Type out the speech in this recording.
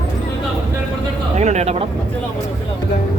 എങ്ങനെയുണ്ട് ചേട്ടാ പടം?